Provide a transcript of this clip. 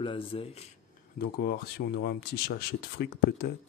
Laser. Donc on va voir si on aura un petit sachet de fric peut-être.